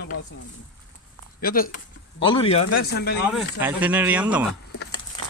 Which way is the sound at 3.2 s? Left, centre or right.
Centre.